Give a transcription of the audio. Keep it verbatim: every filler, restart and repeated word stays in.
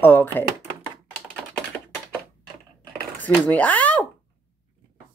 Oh, okay. Excuse me. Ow!